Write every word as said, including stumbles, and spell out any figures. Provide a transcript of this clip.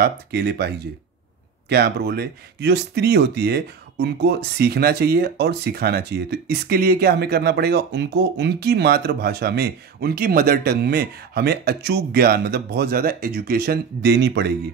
प्राप्त केले पाहिजे। क्या यहाँ पर बोले कि जो स्त्री होती है, उनको सीखना चाहिए और सिखाना चाहिए। तो इसके लिए क्या हमें करना पड़ेगा? उनको उनकी मातृभाषा में, उनकी मदर टंग में हमें अचूक ज्ञान, मतलब बहुत ज़्यादा एजुकेशन देनी पड़ेगी।